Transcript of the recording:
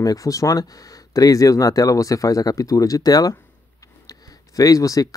Como é que funciona? Três dedos na tela, você faz a captura de tela. Fez, você